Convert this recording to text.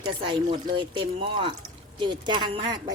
จะใส่หมดเลยเต็มหม้อจืดจางมากใบ